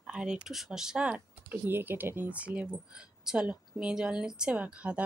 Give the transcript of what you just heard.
আর একটু শসা আর একটু ইয়ে কেটে নিয়েছি, লেবু। চলো, মেয়ে জল নিচ্ছে বা খাওয়া দাওয়া।